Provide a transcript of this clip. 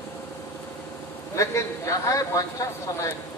ᱞᱮᱠᱤᱱ ᱡᱟᱦᱟᱸᱭ ᱵᱟᱧᱪᱟᱜ ᱥᱟᱱᱟᱭᱮᱫ